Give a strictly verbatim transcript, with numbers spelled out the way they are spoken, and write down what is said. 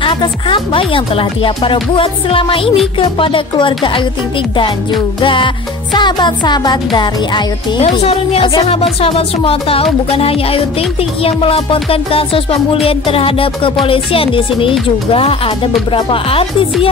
Atas apa yang telah dia perbuat selama ini kepada keluarga Ayu Ting Ting dan juga sahabat-sahabat dari Ayu Ting Ting. Dan seharusnya sahabat-sahabat semua tahu, bukan hanya Ayu Ting Ting yang melaporkan kasus pembulian terhadap kepolisian. Di sini juga ada beberapa artis yang